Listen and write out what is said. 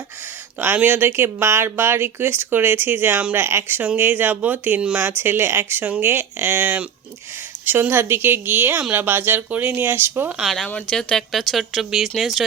তো আমি ওদেরকে বারবার রিকোয়েস্ট করেছি যে আমরা একসঙ্গেই যাব, তিন মা ছেলে একসঙ্গে সন্ধ্যার দিকে গিয়ে আমরা বাজার করে নিয়ে আসবো। আর আমার যেহেতু একটা ছোট্ট বিজনেস।